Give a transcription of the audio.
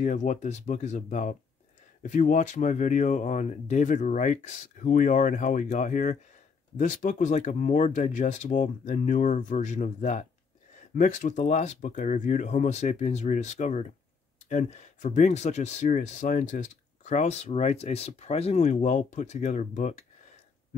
Of what this book is about. If you watched my video on David Reich's Who We Are and How We Got Here, this book was like a more digestible and newer version of that, mixed with the last book I reviewed, Homo Sapiens Rediscovered. And for being such a serious scientist, Krauss writes a surprisingly well put together book.